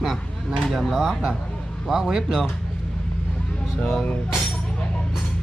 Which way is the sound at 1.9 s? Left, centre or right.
Centre.